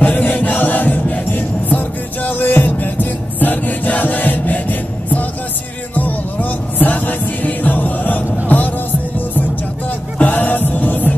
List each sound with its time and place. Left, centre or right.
0.0 s music: left
6.8 s music: left
10.1 s music: left